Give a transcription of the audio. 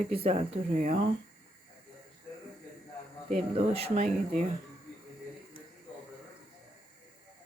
Güzel duruyor. Benim de hoşuma gidiyor.